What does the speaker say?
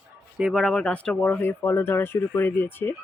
তো এবার আবার গাছটা বড় হয়ে ফলও ধরা শুরু করে দিয়েছে।